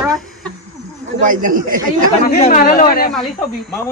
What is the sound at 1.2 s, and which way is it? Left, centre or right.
Speech, right.